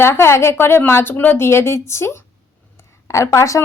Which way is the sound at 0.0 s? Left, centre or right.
Left.